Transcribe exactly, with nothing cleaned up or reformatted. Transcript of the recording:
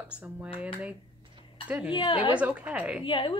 Some way, and they didn't. It was Yeah, I- okay. Yeah, it was.